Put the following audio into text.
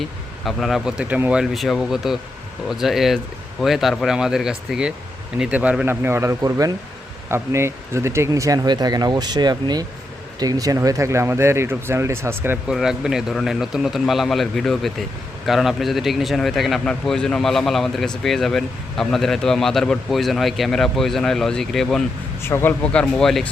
আপনারা প্রত্যেকটা মোবাইল বিষয়ে অবগত হয়ে তারপরে আমাদের কাছ থেকে নিতে পারবেন, আপনি অর্ডার করবেন। আপনি যদি টেকনিশিয়ান হয়ে থাকেন, অবশ্যই আপনি টেকনিশিয়ান হয়ে থাকলে আমাদের ইউটিউব চ্যানেলটি সাবস্ক্রাইব করে রাখবেন এ ধরনের নতুন নতুন মালামালের ভিডিও পেতে। কারণ আপনি যদি টেকনিশিয়ান হয়ে থাকেন, আপনার প্রয়োজনীয় মালামাল আমাদের কাছে পেয়ে যাবেন। আপনাদের হয়তো বা মাদারবোর্ড প্রয়োজন হয়, ক্যামেরা প্রয়োজন হয়, লজিক রেবন, সকল প্রকার মোবাইল।